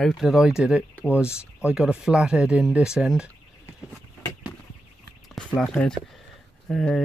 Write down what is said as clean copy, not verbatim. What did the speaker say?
That I did it was I got a flathead in this end, flathead.